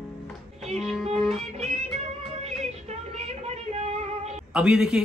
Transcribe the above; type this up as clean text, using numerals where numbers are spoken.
अब ये देखिए।